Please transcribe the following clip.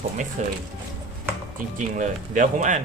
ผมไม่เคย จริง ๆ เลย เดี๋ยวผมอ่าน